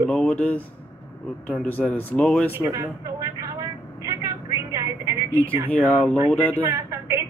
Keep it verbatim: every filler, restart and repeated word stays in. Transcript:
Lower this. We'll turn this at its lowest right now. Solar power, check out Green Guys Energy. You can hear how low that is.